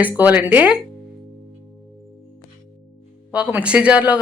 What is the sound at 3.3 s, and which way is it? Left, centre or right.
Speech, centre.